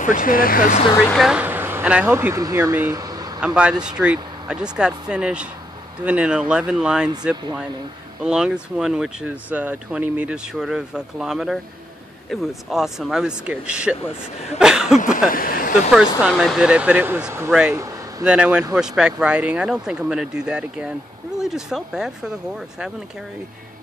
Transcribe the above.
Fortuna, Costa Rica, and I hope you can hear me. I'm by the street. I just got finished doing an 11-line zip lining, the longest one, which is 20 meters short of a kilometer. It was awesome. I was scared shitless the first time I did it, but it was great. Then I went horseback riding. I don't think I'm going to do that again. I really just felt bad for the horse, having to carry